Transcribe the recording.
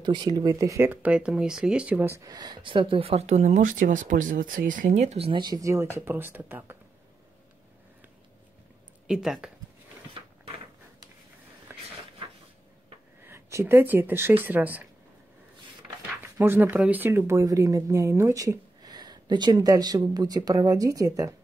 Усиливает эффект, поэтому если есть у вас статуя фортуны, можете воспользоваться. Если нет, значит, сделайте просто так. Итак, читайте это 6 раз. Можно провести любое время дня и ночи, но чем дальше вы будете проводить это,